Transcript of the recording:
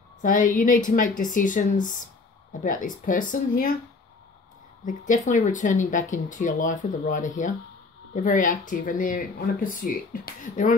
So you need to make decisions about this person here. They're definitely returning back into your life with the rider here. They're very active and they're on a pursuit. They're on